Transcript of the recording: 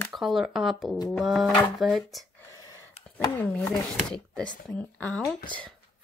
Color Up, love it. I think maybe I should take this thing out.